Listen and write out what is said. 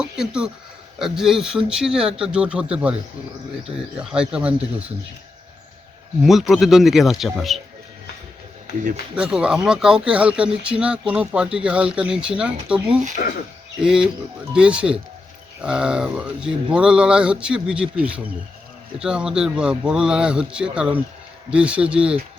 কিন্তু যে শুনছি যে একটা জোট হতে পারে, এটা হাইকমান্ড থেকেও শুনছি। মূল প্রতিদ্বন্দ্বী কে থাকছে আপনার? দেখো, আমরা কাউকে হালকা নিচ্ছি না, কোনো পার্টিকে হালকা নিচ্ছি না। তবু এ দেশে যে বড় লড়াই হচ্ছে বিজেপির সঙ্গে, এটা আমাদের বড় লড়াই হচ্ছে, কারণ দেশে যে